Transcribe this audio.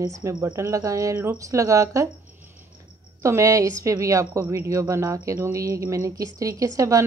इसमें बटन लगाए हैं लूप्स लगाकर, तो मैं इस पे भी आपको वीडियो बना के दूंगी ये कि मैंने किस तरीके से बना।